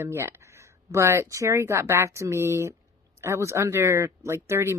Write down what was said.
Them yet. But Cherry got back to me. I was under like 30